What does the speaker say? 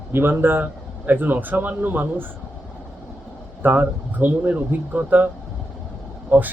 বিমানদা একজন অসামান্য মানুষ, তার ভ্রমণের অভিজ্ঞতা।